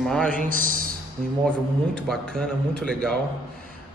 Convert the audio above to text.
Imagens, um imóvel muito bacana, muito legal.